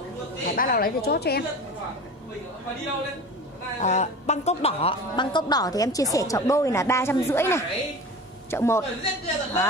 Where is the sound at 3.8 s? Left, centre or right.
Left.